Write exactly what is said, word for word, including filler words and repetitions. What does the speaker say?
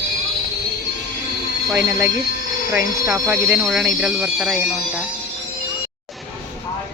ಫೈನಲಾಗಿ train stop ಆಗಿದೆ. ನೋಡೋಣ, ಇದ್ರಲ್ಲಿ ಬರ್ತಾರಾ ಏನೋ ಅಂತ.